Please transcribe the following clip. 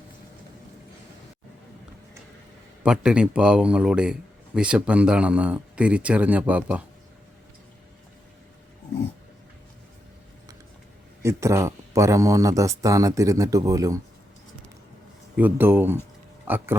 പട്ടിണി പാവങ്ങളുടെ വിശപ്പെന്താണെന്ന് തിരിച്ചറിഞ്ഞ പാപ്പ. ഇത്ര പരമോന്നത സ്ഥാനത്തിരുന്നിട്ട് പോലും യുദ്ധവും അക്രമ.